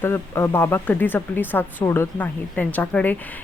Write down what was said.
तर बाबा कधीच आपली साथ सोडत नाही. त्यांच्याकडे.